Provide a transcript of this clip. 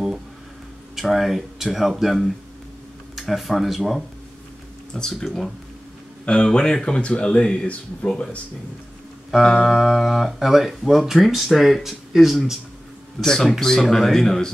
Try to help them have fun as well. That's a good one. When are you coming to LA is Rob asking. LA. Well, Dreamstate isn't technically San Bernardino, isn't